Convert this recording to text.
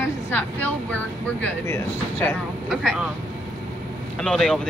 As it's not filled, we're good. Yeah. It's just general. Okay. I know they over there.